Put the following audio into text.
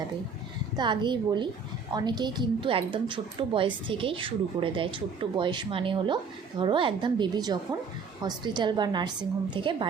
তো আগেই বলি, অনেকেই কিন্তু একদম ছোট্ট বয়স থেকেই শুরু করে দেয়। ছোট্ট বয়স মানে হলো ধরো একদম বেবি যখন হসপিটাল বা নার্সিংহোম থেকে বাড়ি।